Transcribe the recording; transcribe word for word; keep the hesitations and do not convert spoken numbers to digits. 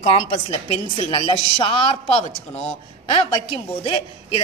காம்பஸில் pencil நல்லா ஷார்ப்பாக வச்சுக்கணும். வைக்கும்போது இதை.